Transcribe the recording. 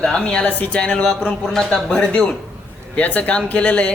आम्ही याला C channel वापरून पूर्णतः भर देऊन याचं काम केलेलं आहे.